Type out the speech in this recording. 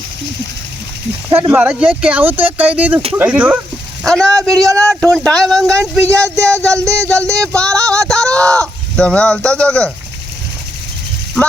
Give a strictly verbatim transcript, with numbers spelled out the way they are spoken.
હેડ, મારે જે કહેવું તો એ કહી દીધું. કહી દીધું? અને બીડીઓના ઠૂંઠાઈ મંગાઈને પીજે તે જલ્દી જલ્દી પાર આવા તારો. તમે હાલતા છો કે?